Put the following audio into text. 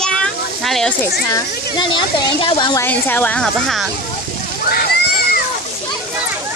哪里有水枪？那你要等人家玩完你才玩，好不好？